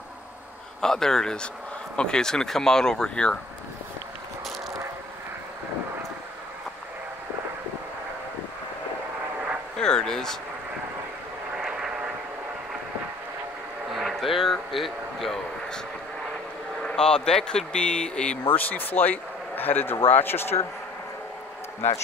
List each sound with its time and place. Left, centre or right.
0.7 s speech: centre
9.8 s speech: centre
11.5 s vehicle: centre
13.9 s a sound: centre
16.8 s speech: centre
18.5 s speech: left